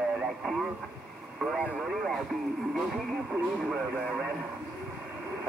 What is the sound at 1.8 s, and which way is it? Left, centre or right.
Radio, centre.